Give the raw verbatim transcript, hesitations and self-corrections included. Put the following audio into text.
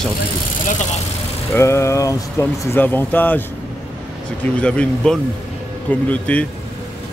Cher du tout. Euh, ensuite, parmi ses avantages, c'est que vous avez une bonne communauté.